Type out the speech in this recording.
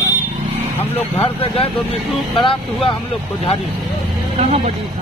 हम लोग घर से गए तो मृत्यु प्राप्त हुआ हम लोग को झाड़ी से। कहाँ बजी था?